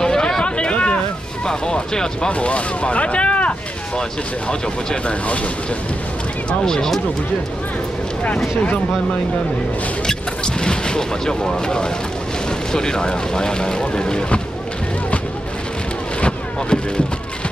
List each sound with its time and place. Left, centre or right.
0.0 s a sound: centre; by 1.0 s left
1.4 s speech: centre
5.0 s speech: left
6.6 s speech: centre
10.0 s speech: left
16.2 s a sound: left